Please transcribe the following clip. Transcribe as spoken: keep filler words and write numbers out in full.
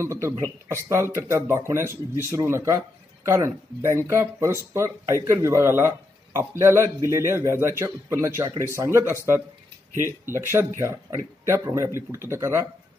पत्र भरत असाल तर त्यात दाखवण्यास विसरू नका, कारण बँका परस्पर आयकर विभागाला आपल्याला दिलेल्या व्याजाच्या उत्पन्नाचे आकडे सांगत असतात, हे लक्षात घ्या आणि त्याप्रमाणे आपली पूर्तता करा.